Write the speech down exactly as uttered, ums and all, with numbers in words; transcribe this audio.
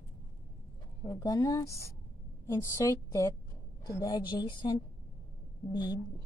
We're gonna insert it to the adjacent bead.